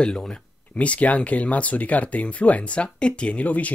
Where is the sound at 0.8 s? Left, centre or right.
Left.